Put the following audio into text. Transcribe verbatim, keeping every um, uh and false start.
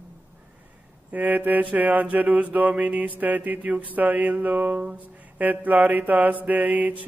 Et ecce angelus Domini stetit iuxta illos, et claritas Dei.